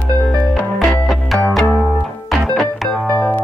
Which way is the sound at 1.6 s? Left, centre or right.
Centre.